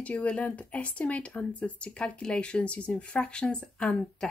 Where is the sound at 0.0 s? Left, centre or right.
Centre.